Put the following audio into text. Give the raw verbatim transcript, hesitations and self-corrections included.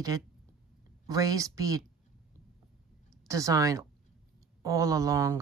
Raised bead design all along.